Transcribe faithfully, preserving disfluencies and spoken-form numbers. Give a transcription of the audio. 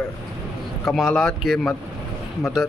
कमालात के मदद।